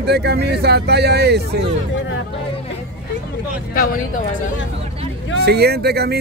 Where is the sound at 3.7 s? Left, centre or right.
Left.